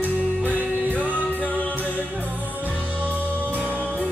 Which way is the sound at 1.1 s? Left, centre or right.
Left.